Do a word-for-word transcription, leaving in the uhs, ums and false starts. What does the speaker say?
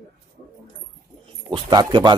उस्ताद के पास।